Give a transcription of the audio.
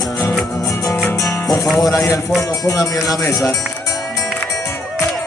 Por favor, ahí al fondo, pónganme en la mesa.